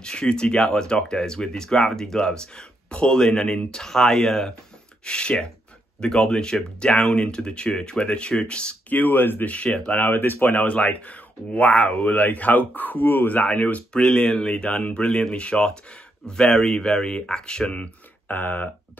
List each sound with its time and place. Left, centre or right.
0.0 s speech: centre
8.8 s speech: left
10.7 s speech: left
13.9 s speech: centre
18.3 s speech: left